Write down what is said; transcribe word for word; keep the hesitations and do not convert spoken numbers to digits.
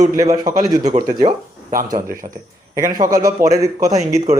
উঠলে বা সকালে যুদ্ধ করতে যেও রামচন্দ্রের সাথে। এখানে সকাল বা পরের কথা ইঙ্গিত করে।